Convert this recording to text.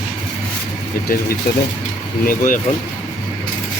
এটার ভিতরে নেব এখন।